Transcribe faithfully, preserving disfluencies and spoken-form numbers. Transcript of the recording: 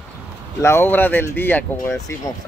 La obra del día, como decimos.